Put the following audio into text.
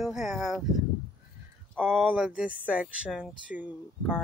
Still have all of this section to garden.